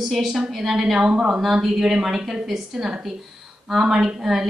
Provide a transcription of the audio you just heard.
ശേഷം ഏതാണ്ട് November 1-ാം തീയതിയോടെ Manickal fest നടത്തി. ആ.